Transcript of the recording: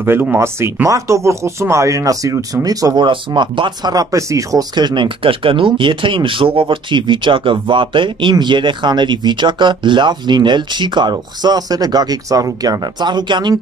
Մասին։ Մարդ, ով որ խոսում է հայրենասիրությունից, ով որ ասում է բացառապես իր խոսքերն ենք կրկնում, եթե իմ ժողովրդի վիճակը վատ է, իմ երեխաների վիճակը լավ լինել չի կարող։ Սա ասել է Գագիկ Ծառուկյանը։ Ծառուկյանին։